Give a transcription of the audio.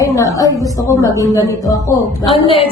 Na, ay, gusto ko maging ganito ako. Hindi.